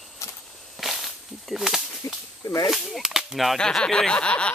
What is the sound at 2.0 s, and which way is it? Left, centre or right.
Whip, left.